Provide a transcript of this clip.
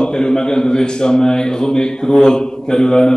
Kerül megrendezésre, amely az Omékról kerül.